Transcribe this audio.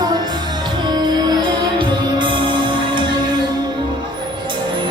ดพื้นดิน